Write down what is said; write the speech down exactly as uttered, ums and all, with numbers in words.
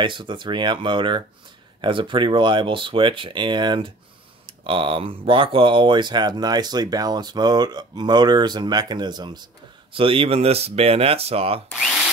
With the three amp motor, has a pretty reliable switch, and um, Rockwell always had nicely balanced mo motors and mechanisms. So even this bayonet saw.